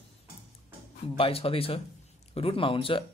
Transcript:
By छँदैछ, रुटमा हुन्छ।